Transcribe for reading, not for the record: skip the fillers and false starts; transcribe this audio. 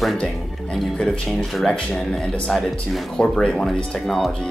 Sprinting, and you could have changed direction and decided to incorporate one of these technologies.